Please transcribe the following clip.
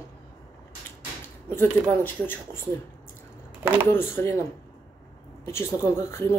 Вот в этой баночке очень вкусные. Помидоры с хреном и чесноком, как хреновые.